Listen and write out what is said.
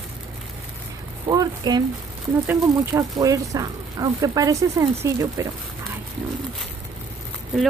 Porque no tengo mucha fuerza, aunque parece sencillo, pero ay, no.